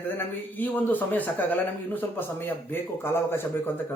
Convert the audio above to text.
ನಮಗೆ ಈ ಒಂದು ಸಮಯ ಸಾಕಾಗಲ್ಲ, ನಮಗೆ ಇನ್ನೂ ಸ್ವಲ್ಪ ಸಮಯ ಬೇಕು, ಕಾಲಾವಕಾಶ ಬೇಕು ಅಂತ.